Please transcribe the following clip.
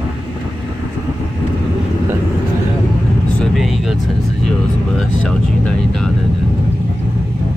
随便一个城市就有什么小巨蛋一大堆的。